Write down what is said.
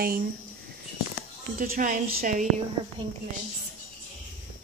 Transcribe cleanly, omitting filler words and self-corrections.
To try and show you her pinkness.